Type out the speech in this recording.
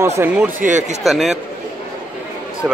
Estamos en Murcia, aquí está Net. Se